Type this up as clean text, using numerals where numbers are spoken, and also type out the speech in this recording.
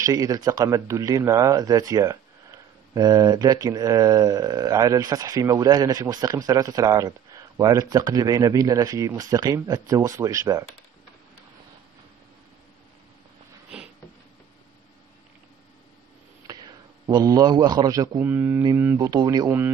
شيء إذا التقى مد اللين مع ذات ياء، لكن على الفتح في مولاه لنا في مستقيم ثلاثة العارض، وعلى التقليل بين بين لنا في مستقيم التوسط والإشباع. والله أخرجكم من بطون.